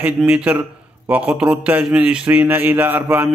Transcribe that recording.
متر، وقطر التاج من 20 إلى 4.